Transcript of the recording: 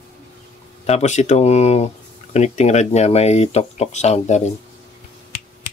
Tapos itong connecting rod niya may tok-tok sound na rin.